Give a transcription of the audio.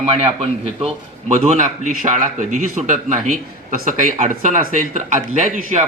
आपण घेतो. मधून आपली शाळा कधीही सुटत नाही. तसं काही अडचण असेल तर आदल्या दिवशी.